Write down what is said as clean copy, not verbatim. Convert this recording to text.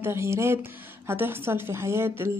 تغييرات هتحصل في حياة.